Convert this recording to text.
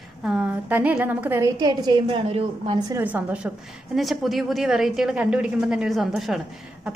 തന്നെയല്ല, നമുക്ക് വെറൈറ്റി ആയിട്ട് ചെയ്യുമ്പോഴാണ് ഒരു മനസ്സിനൊരു സന്തോഷം. എന്ന് വെച്ചാൽ പുതിയ പുതിയ വെറൈറ്റികൾ കണ്ടുപിടിക്കുമ്പം തന്നെ ഒരു സന്തോഷമാണ്.